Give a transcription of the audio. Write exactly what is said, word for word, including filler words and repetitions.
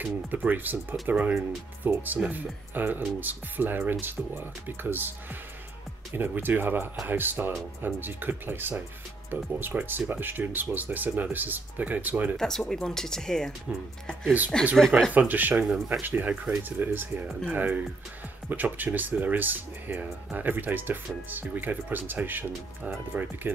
The briefs and put their own thoughts and mm. effort uh, and flair into the work, because you know we do have a, a house style and you could play safe. But what was great to see about the students was they said, no, this is, they're going to own it. That's what we wanted to hear. Mm. It was, it was really great fun just showing them actually how creative it is here and mm. how much opportunity there is here. Uh, every day is different. We gave a presentation uh, at the very beginning.